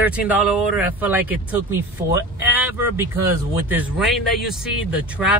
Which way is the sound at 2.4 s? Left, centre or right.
Centre.